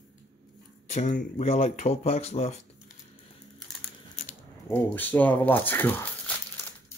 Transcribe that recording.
10, we got like 12 packs left. Oh, we still have a lot to go.